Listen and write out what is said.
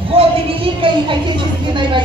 Годы Великой Отечественной войны.